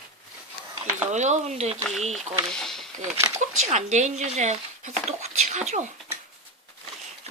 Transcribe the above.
여러분들이 이거를 코팅 안 되는 줄 다시 또 코팅하죠.